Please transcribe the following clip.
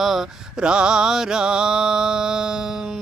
రారా.